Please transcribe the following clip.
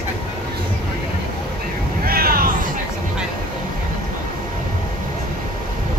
And there's a pile.